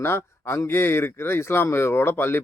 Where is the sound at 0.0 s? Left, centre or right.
Left.